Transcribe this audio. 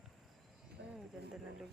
Ganda ng lugar.